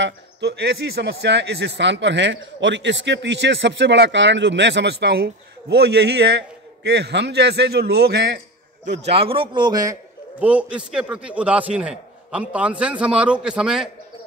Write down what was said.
तो ऐसी समस्याएं इस स्थान पर हैं और इसके पीछे सबसे बड़ा कारण जो मैं समझता हूं वो यही है कि हम जैसे जो लोग हैं, जो जागरूक लोग हैं, वो इसके प्रति उदासीन हैं। हम तानसेन समारोह के समय